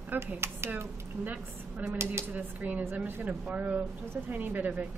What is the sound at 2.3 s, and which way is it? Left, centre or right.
A woman's voice, right.